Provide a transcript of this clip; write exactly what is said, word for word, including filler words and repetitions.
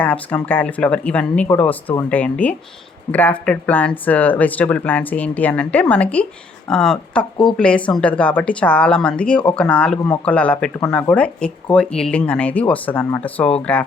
Capsicum, cauliflower ఇవన్నీ కూడా వస్తూ ఉంటాయండి. Grafted plants, vegetable plants ఏంటి అని అంటే మనకి తక్కువ ప్లేస్ ఉంటుంది కాబట్టి చాలామందికి ఒక నాలుగు మొక్కలు అలా పెట్టుకున్నా కూడా ఎక్కువ ఈల్డింగ్ అనేది వస్తుంది అనమాట. So grafted.